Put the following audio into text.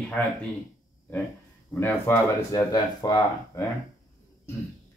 Hati. Kemudian fa baris di atas fa.